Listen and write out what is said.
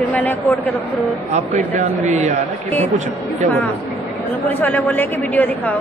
फिर मैंने कोर्ट के थ्रू। आपका एक बयान भी आया ना कि कुछ क्या हाँ, पुलिस वाले बोले कि वीडियो दिखाओ।